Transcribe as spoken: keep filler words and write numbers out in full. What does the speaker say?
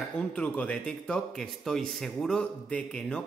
Un truco de TikTok que estoy seguro de que no